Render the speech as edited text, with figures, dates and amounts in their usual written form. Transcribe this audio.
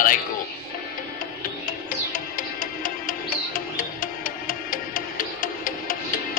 Assalamualaikum.